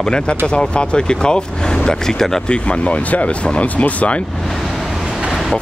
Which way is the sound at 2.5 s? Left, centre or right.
Left.